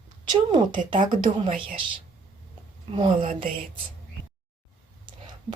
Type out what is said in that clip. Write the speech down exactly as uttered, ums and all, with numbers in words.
Чому ти так думаєш? Молодець.